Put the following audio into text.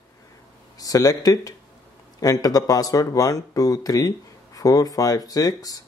Select it, enter the password 123456.